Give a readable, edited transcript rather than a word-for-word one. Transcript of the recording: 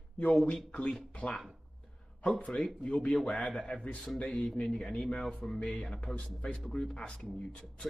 Your weekly plan. Hopefully, you'll be aware that every Sunday evening you get an email from me and a post in the Facebook group asking you to